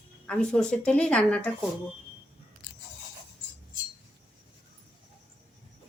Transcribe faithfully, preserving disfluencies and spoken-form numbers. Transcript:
আমি সর্ষের তেলেই রান্নাটা করব।